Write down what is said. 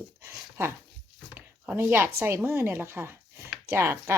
ค่ะ ขออนุญาตใส่มือเนี่ยแหละค่ะ จากกะ